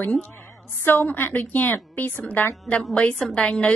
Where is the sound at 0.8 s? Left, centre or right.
Left.